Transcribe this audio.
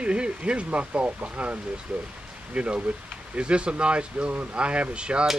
Here's my thought behind this though. You know, but is this a nice gun? I haven't shot it.